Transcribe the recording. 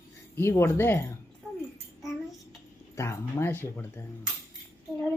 ಈಗ ಹೊಡೆದೆ. ತಮಾಷೆ ಹೊಡೆದೆ.